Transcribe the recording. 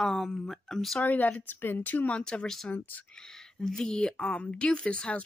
I'm sorry that it's been 2 months ever since the Dofus has